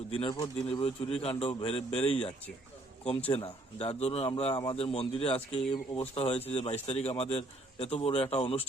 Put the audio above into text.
দিনের পর দিন এভাবে চুরির কাণ্ড বেড়েই যাচ্ছে, কমছে না। যার জন্য আমরা আমাদের মন্দিরে আজকে এই অবস্থা হয়েছে যে 22 তারিখ আমাদের এত বড় একটা অনুষ্ঠান।